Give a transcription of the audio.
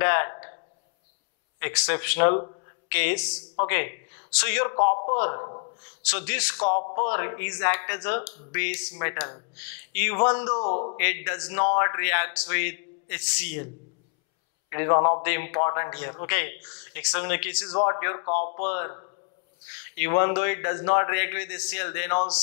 That exceptional case. Okay, so your copper, so this copper is act as a base metal even though it does not react with HCl. It is one of the important here. Okay, exceptional case is what? Your copper, even though it does not react with HCl, then also.